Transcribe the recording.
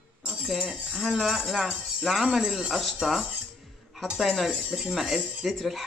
Okay، هلا لعمل القشطة حطينا مثل ما قلت لتر.